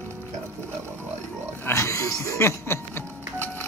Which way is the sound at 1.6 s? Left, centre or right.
Left.